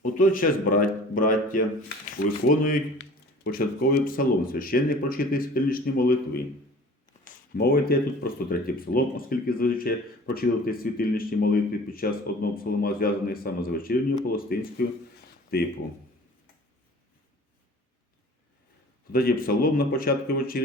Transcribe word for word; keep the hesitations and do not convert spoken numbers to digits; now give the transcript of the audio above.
У той час брат, браття виконують початковий псалом, священник прочитує святильничні молитви. Мова йде тут про сто третій псалом, оскільки зазвичай прочитувати світильничні молитви під час одного псалома зв'язаний саме з вечірньою палестинською типу. сто третій псалом на початку вечірні.